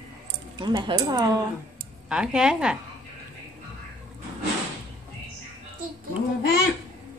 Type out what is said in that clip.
Mẹ thử thôi. Ở khác rồi.